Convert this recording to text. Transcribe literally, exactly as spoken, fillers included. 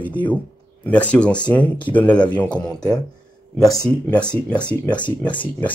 Vidéo. Merci aux anciens qui donnent leurs avis en commentaire. Merci, merci, merci, merci, merci, merci.